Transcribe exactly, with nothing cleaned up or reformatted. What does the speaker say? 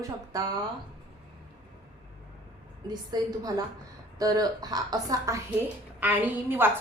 शकता, दिसतंय तुम्हाला? तर हा असा आहे आणि मी वाच.